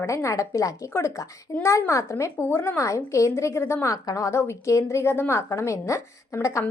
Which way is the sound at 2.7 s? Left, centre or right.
Left.